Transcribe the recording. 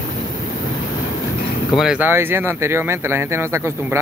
Como les estaba diciendo anteriormente, la gente no está acostumbrada.